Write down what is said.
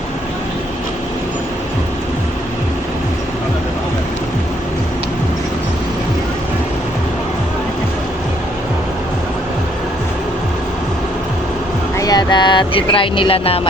Ayan, at itry nila na.